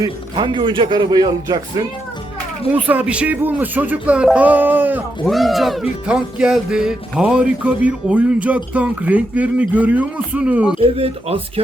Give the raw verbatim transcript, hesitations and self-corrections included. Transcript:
Hangi oyuncak arabayı alacaksın? Musa bir şey bulmuş çocuklar. Aa, oyuncak bir tank geldi. Harika bir oyuncak tank. Renklerini görüyor musunuz? Evet, asker.